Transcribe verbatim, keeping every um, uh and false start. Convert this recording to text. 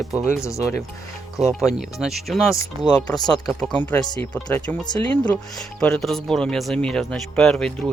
Теплових зазорів клапанів. Значить, у нас була просадка по компресії по третьому циліндру. Перед розбором я заміряв, значить, перший, другий.